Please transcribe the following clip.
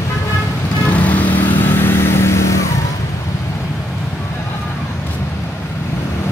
(no speech)